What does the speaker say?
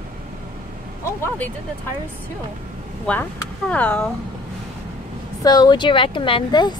Oh wow, they did the tires too. Wow. So would you recommend this?